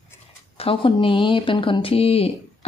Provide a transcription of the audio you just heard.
เขาคนนี้เป็นคนที่